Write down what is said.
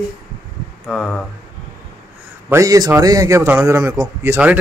हाँ भाई ये सारे हैं क्या, बताना ज़रा मेरे को, ये सारे।